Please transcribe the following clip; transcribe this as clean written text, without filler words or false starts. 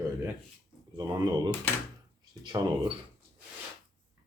Şöyle. O zaman ne olur? İşte çan olur.